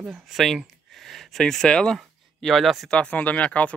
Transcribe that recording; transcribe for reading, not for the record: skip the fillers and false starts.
Sem sela. E olha a situação da minha calça.